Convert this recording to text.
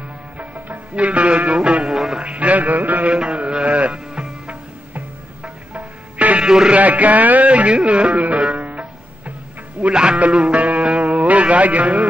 والبدون خشاه، شدوا الركايب والعقل غايب.